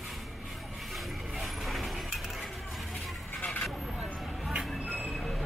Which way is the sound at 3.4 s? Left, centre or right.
Left.